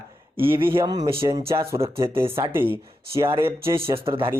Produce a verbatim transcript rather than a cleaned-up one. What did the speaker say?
E V M मशीनच्या सुरक्षतेसाठी C R एफचे शस्त्रधारी.